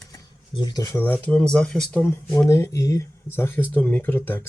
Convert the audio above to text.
З ультрафіолетовим захистом вони і захистом Мікротекс.